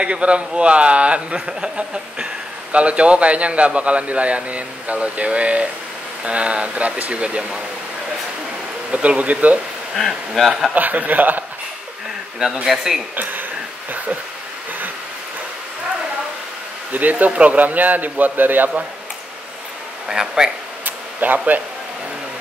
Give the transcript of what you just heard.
Lagi perempuan. Kalau cowok kayaknya nggak bakalan dilayanin. Kalau cewek, nah, gratis juga dia mau. Betul begitu? Enggak. Enggak. Tergantung casing. Jadi itu programnya dibuat dari apa? PHP. PHP.